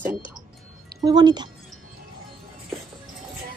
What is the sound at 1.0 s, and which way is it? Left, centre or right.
Speech, centre.